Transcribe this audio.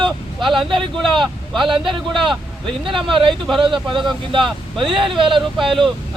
వాళ్ళందరికీ కూడా ఇందిరమ్మ రైతు భరోసా పథకం కింద 15,000 రూపాయలు.